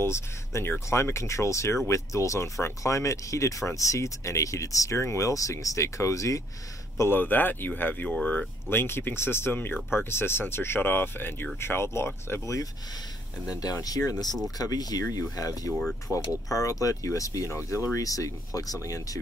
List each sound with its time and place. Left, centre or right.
0.0 s speech: left
7.1 s speech: left
8.6 s speech: left
13.5 s speech: left
16.1 s speech: left